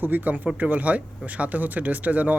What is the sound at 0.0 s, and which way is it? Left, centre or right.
Speech, right.